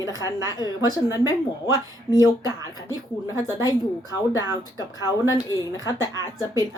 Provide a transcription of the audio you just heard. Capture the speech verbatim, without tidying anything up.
นะคะนะเออเพราะฉะนั้นแม่หมอว่ามีโอกาสค่ะที่คุณนะคะจะได้อยู่เขาดาวกับเขานั่นเองนะคะ แต่อาจจะเป็น